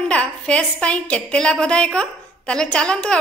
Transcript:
Face ପାଇଁ କେତେ ଲାଭଦାୟକ? ତାହେଲେ ଚାଲନ୍ତୁ।